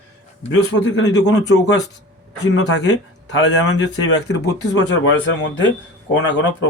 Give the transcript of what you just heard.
বৃহস্পতির এখানে যদি কোনো চৌকাস চিহ্ন থাকে তাহলে জানবেন যে সেই ব্যক্তির 32 বছর বয়সের মধ্যে কোনো না কোনো।